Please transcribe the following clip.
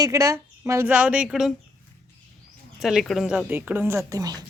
इकडं मला जाऊ दे इकडून. चल इकडून जाऊ दे, इकडून जाते मी.